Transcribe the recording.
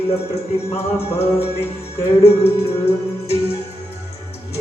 ప్రతి పాపాన్ని కడుగుతుంది.